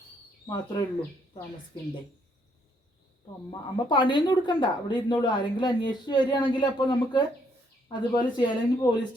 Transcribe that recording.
മാത്രമേ ഉള്ളൂ താമസിക്കണ്ടേ. അപ്പം അമ്മ പണിയൊന്നും എടുക്കണ്ട, അവിടെ ഇരുന്നോളൂ. ആരെങ്കിലും അന്വേഷിച്ച് വരികയാണെങ്കിൽ അപ്പോൾ നമുക്ക് അതുപോലെ ചെയ്യാം. അല്ലെങ്കിൽ പോലീസ്.